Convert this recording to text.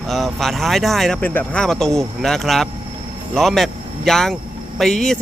ฝาท้ายได้นะเป็นแบบ 5 ประตูนะครับ ล้อแม็กยางปี